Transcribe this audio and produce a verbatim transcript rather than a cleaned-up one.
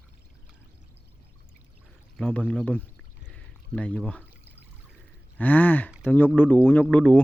รอเบิ่งรอเบิ่ง ได้อยู่บ่ อ่าต้องยกดูดูยกดูดู